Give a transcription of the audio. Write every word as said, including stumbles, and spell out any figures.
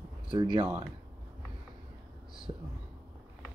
through John. So.